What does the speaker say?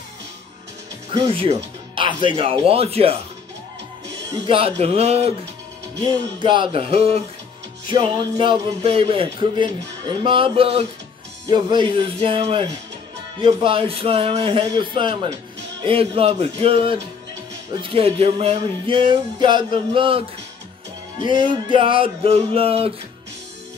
Crucial, I think I want ya. You got the look, you got the hook. Showing up, baby, cooking in my book. Your face is jamming, your body slamming, head is slamming. If love is good, let's get your ramming. You got the look, you got the look.